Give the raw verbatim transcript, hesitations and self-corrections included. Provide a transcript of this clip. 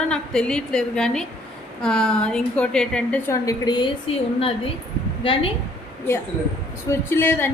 నాకు తెలియట్లేదు. కానీ ఇంకోటి ఏంటంటే చూడండి, ఇక్కడ ఏసీ ఉన్నది కానీ స్విచ్ లేదు.